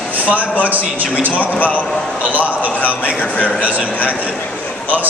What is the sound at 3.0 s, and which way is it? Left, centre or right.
Speech, left.